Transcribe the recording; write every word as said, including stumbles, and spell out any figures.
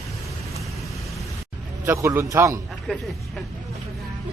เจ้าคุณลุนช่อง